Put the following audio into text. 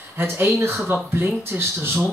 Het enige wat blinkt is de zon.